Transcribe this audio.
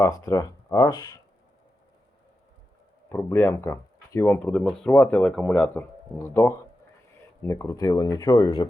Astra H. Проблемка. Хотів вам продемонструвати, але акумулятор здох. Не крутило нічого і вже.